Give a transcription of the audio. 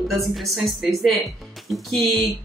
Das impressões 3D e que